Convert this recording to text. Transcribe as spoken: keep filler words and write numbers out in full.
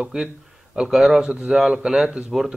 بتوقيت القاهرة، وستذاع على قناة سبورت.